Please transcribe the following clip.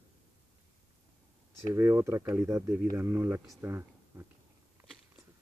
Se ve otra calidad de vida, no la que está aquí.